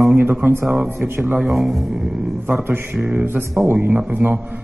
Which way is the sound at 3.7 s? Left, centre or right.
Right.